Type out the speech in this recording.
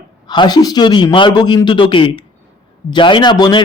হাসিস যদি মারবো কিন্তু তোকে। যাই না বোনের।